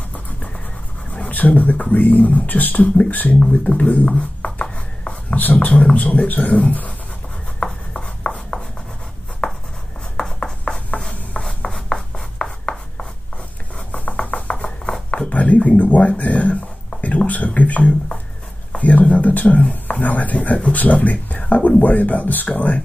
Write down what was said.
Some of the green just to mix in with the blue, and sometimes on its own. But by leaving the white there, it also gives you yet another tone. Now I think that looks lovely. I wouldn't worry about the sky.